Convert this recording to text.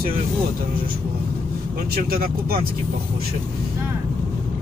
Вот он же флаг. Он чем-то на кубанский похож. Да.